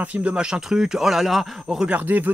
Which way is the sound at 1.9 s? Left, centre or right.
Right.